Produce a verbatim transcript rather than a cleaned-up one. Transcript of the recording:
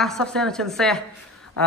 Sắp xếp lên trên xe.